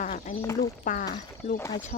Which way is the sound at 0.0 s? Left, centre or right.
Left.